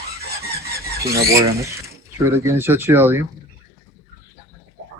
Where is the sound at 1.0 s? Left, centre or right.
Right.